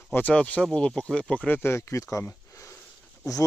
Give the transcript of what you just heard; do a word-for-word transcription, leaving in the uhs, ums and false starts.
Оце от все було покрите квітками. В